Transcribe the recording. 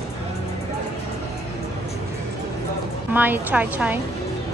My chai chai.